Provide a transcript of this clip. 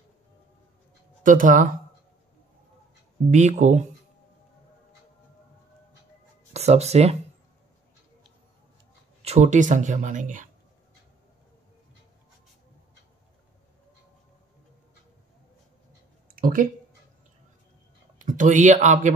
तथा बी को सबसे छोटी संख्या मानेंगे। ओके, तो ये आपके।